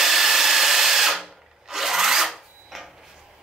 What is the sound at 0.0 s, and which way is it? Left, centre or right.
Wood, centre.